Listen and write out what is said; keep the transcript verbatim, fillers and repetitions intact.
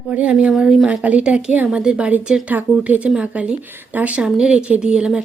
পরে আমি আমার ওই মা কালীটাকে আমাদের বাড়ির যে ঠাকুর উঠেছে মা কালী, তার সামনে রেখে দিয়ে এলাম।